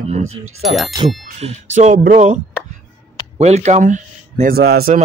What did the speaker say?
Vizuri. Sawa. Yeah, true. So bro, welcome. Naweza sema.